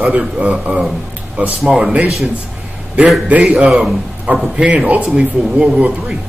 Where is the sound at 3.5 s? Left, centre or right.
Centre.